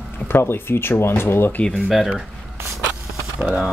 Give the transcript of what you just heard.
Probably future ones will look even better. But